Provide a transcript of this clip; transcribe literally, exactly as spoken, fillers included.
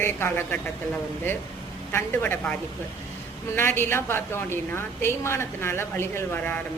காலகட்டத்தில் வந்து தண்டுவட பாதிப்பு. முன்னாடிலாம் பார்த்தோம் அப்படின்னா தேய்மானத்தினால வலிகள் வர ஆரம்பி.